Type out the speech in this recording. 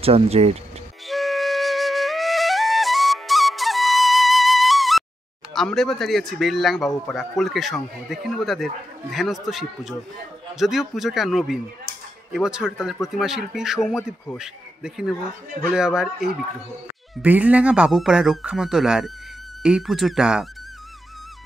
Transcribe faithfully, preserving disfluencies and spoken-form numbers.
চন্দ্রের। আমরা এবার দাঁড়িয়ে আছি বেলডাঙ্গা বাবুপাড়া কলকে সংঘ। দেখে নেব তাদের ধ্যানস্থ শিব পুজো। যদিও পুজোটা নবীন, এবছর তাদের প্রতিমা শিল্পী সৌম্যদীপ ঘোষ। দেখে নেব ভোলে বাবার এই বিগ্রহ। বেলডাঙ্গা বাবুপাড়া রক্ষামাতলার এই পুজোটা।